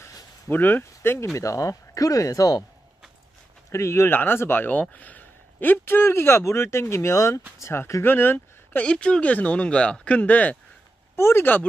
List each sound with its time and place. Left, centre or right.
0.5 s speech: left
3.7 s speech: left
8.8 s speech: centre
11.1 s speech: left